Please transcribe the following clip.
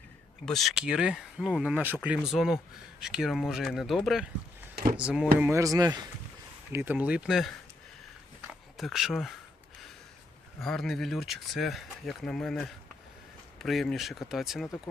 Без шкіри. Ну, на нашу клімзону шкіра може і не добре. Зимою мерзне, літом липне. Так що гарний велюрчик, це, як на мене, приємніше кататися на такому.